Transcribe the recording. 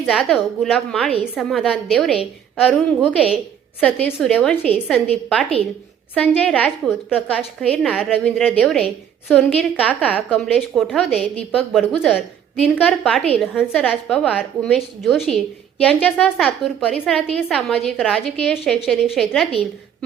जाधव, गुलाब माळी, समाधान देवरे, अरुण घुगे, सतीश सूर्यवंशी, संदीप पाटील, संजय राजपूत, प्रकाश खैरनार, रवींद्र देवरे, सोनगीर काका, कमलेश कोठावदे, दीपक बडगुजर, दिनकर पाटील, हंसराज पवार, उमेश जोशी यांच्यासह सातपूर परिसरातील सामाजिक, राजकीय, शैक्षणिक क्षेत्रातील.